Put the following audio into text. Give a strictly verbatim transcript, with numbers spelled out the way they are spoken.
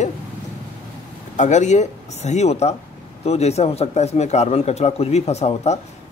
अगर ये सही होता तो जैसा हो सकता है इसमें कार्बन कचरा कुछ भी फंसा होता।